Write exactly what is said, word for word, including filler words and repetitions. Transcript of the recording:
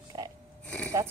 Okay, that's